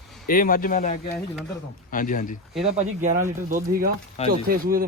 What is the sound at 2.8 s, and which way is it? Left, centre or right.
Speech, right.